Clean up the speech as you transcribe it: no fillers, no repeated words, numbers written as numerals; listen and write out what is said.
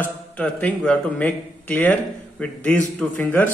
First thing we have to make clear with these two fingers.